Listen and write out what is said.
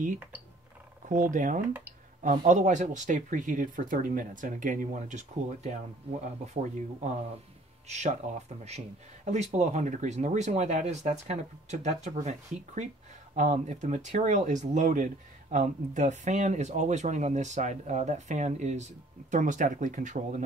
Heat, cool down. Otherwise, it will stay preheated for 30 minutes. And again, you want to just cool it down before you shut off the machine, at least below 100 degrees. And the reason why that is, that's to prevent heat creep. If the material is loaded, the fan is always running on this side. That fan is thermostatically controlled.